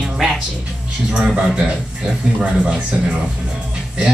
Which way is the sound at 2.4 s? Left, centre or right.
Right.